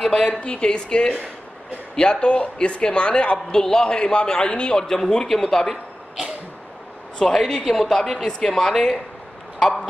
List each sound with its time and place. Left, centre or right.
0.0 s a sound: centre
0.3 s a man's voice: left
3.5 s speech: centre
3.8 s a man's voice: left
4.7 s speech: centre
7.2 s speech: centre